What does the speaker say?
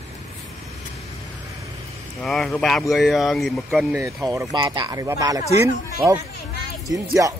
Rồi, 30.000 một cân này, thò được 3 tạ thì 33 là 9, không? 9 triệu.